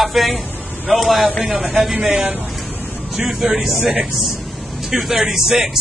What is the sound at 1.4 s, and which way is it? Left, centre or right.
Speech, right.